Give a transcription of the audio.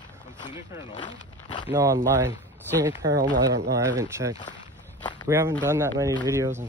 On Scenic Paranormal? No, on mine. Scenic Paranormal, I don't know. I haven't checked. We haven't done that many videos on